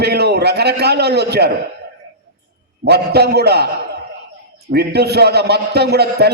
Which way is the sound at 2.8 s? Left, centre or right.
Right.